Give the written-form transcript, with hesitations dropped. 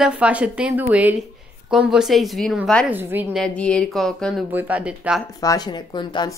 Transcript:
Faixa tendo ele, como vocês viram vários vídeos, né, de ele colocando o boi para dentro da faixa, né, quando tá no